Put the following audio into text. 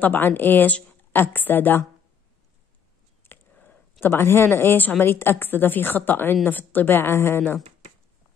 طبعا إيش؟ أكسدة. طبعا هنا إيش؟ عملية أكسدة، في خطأ عندنا في الطباعة هنا.